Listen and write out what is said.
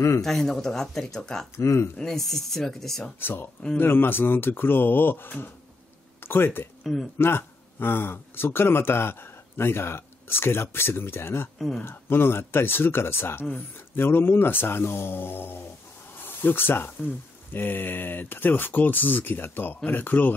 大変なことがあったりとか、ね、するわけでしょ。そう。だからまあ、その本当に苦労を超えて、な、うん、そこからまた何かスケールアップしていくみたいなものがあったりするからさ、で、俺思うのはさ、よくさ、例えば不幸続きだと、あるいは苦労が